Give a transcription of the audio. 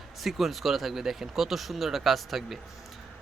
Sequence করা থাকবে। দেখেন কত সুন্দর একটা কাজ থাকবে।